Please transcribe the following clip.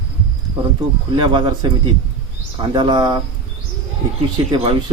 परंतु खुल्या बाजार समितीत कांद्याला 2100 ते 2200.